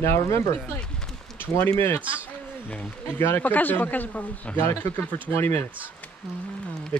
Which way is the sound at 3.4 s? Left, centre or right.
Left.